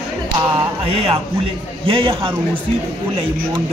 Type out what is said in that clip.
Yeye akule, yeye haruhusiwi kukula imondo.